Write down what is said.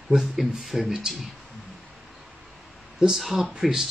with infirmity. This high priest